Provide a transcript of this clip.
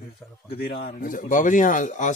गदेरा आ रहे। अच्छा, बाबा जी यहाँ।